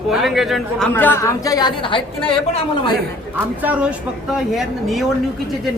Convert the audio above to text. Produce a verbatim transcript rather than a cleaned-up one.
Polling agent कुठून आमच्या आमच्या यादीत आहेत की नाही हे पण आम्हाला माहिती नाही. आमचा रोष फक्त हे निवडणुकीचे जे.